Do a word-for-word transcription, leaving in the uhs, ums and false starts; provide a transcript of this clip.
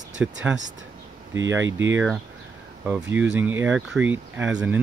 To test the idea of using Aircrete as an